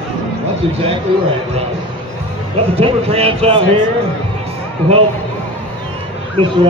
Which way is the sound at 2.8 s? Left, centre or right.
Right.